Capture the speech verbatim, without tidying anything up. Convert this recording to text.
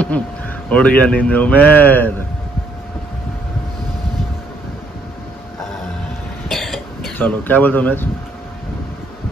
उड़ गया नींद में उमेर। चलो क्या बोलते हो उमेर?